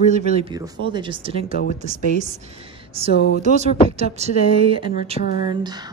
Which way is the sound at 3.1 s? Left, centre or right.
Left.